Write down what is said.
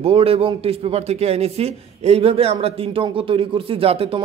Board এবং test paper থেকে এনেছি। এইভাবে আমরা তিনটা অঙ্ক তৈরি করছি যাতে তোমার।